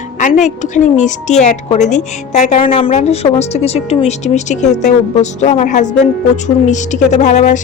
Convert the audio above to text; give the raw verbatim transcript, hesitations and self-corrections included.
আর না একটুখানি মিষ্টি অ্যাড করে দিই, তার কারণ আমরা না সমস্ত কিছু একটু মিষ্টি মিষ্টি খেতে অভ্যস্ত। আমার হাজব্যান্ড প্রচুর মিষ্টি খেতে ভালোবাসে।